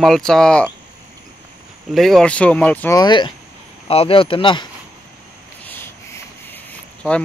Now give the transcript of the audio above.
Malcha lei also malcha hi a veu te na. Chai.